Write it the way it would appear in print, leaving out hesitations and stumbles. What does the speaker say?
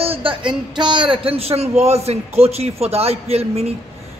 The entire attention was in Kochi for the IPL mini